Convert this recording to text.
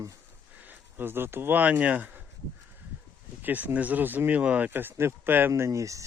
Роздратування, якесь незрозуміла, якась невпевненість.